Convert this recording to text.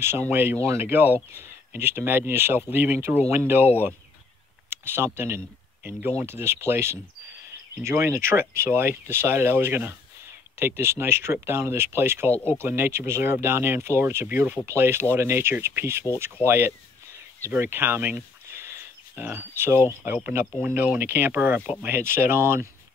Somewhere you wanted to go, and just imagine yourself leaving through a window or something and going to this place and enjoying the trip. So I decided I was going to take this nice trip down to this place called Oakland Nature Preserve down there in Florida. It's a beautiful place, a lot of nature. It's peaceful, it's quiet, it's very calming. So I opened up a window in the camper, I put my headset on.